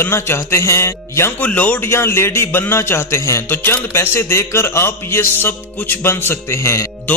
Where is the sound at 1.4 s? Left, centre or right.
Left.